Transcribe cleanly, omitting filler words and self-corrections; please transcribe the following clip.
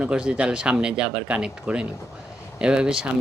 করছি তাহলে সামনে দিয়ে আবার কানেক্ট করে নিব। এভাবে সামনে।